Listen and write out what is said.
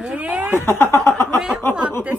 メンマって。